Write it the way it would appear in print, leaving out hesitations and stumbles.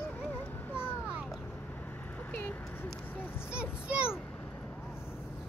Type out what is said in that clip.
Okay. Shoot, shoot, shoot.